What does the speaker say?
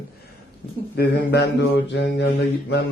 Dedim ben de hocanın yanına gitmem.